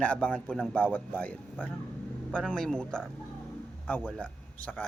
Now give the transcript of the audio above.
Inaabangan po ng bawat bayan. Parang may muta. Ah, wala. Saka.